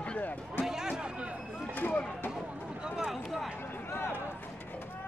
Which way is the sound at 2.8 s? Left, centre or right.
Centre.